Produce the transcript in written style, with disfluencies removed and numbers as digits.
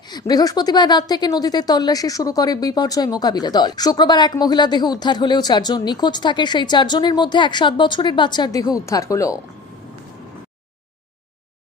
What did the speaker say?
বৃহস্পতিবার রাত থেকে নদীতে তল্লাশি শুরু করে বিপর্যয় মোকাবিলা দল। শুক্রবার এক মহিলা দেহ উদ্ধার হলেও চারজন নিখোঁজ থাকে। সেই চারজনের মধ্যে এক 7 বছরের বাচ্চার দেহ উদ্ধার হলো।